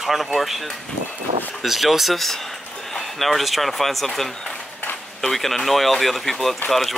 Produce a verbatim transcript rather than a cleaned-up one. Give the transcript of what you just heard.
Carnivore shit. This is Joseph's. Now we're just trying to find something that we can annoy all the other people at the cottage with.